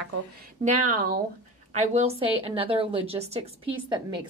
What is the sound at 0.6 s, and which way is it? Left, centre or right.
A woman's voice, centre.